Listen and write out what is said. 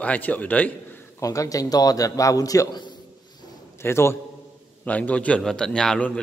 2 triệu gì đấy. Còn các tranh to thì đặt 3-4 triệu. Thế thôi là chúng tôi chuyển vào tận nhà luôn.